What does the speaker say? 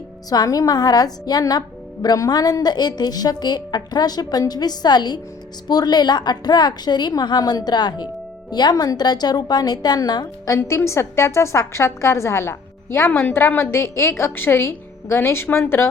स्वामी महाराज यांना ब्रह्मानंद येथे शके 1825 साली स्फुरलेला 18 अक्षरी महामंत्र आहे. या मंत्राच्या रूपाने त्यांना अंतिम सत्याचा साक्षात्कार झाला. या मंत्रामध्ये एक अक्षरी गणेश मंत्र.